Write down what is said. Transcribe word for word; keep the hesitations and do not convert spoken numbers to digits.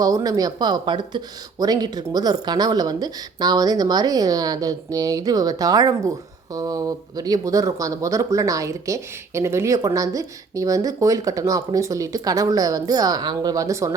பௌர்ணமி அப்போ அவள் படுத்து உறங்கிட்டு இருக்கும்போது ஒரு கனவுல வந்து நான் வந்து இந்த மாதிரி அந்த இது தாழம்பூ பெரிய புதர் இருக்கும், அந்த புதருக்குள்ளே நான் இருக்கேன், என்னை வெளியே கொண்டாந்து நீ வந்து கோயில் கட்டணும் அப்படின்னு சொல்லிட்டு கனவுல வந்து அவங்க வந்து சொன்னாங்க.